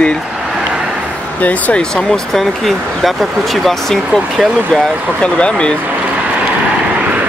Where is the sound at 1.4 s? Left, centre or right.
Left.